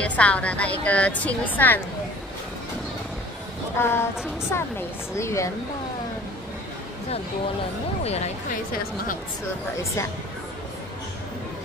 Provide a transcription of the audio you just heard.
介绍的那一个亲善美食园吧，好像很多人，那我也来看一下有什么好吃的一下。